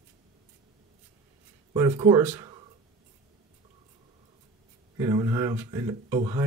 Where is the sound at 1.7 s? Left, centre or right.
Centre.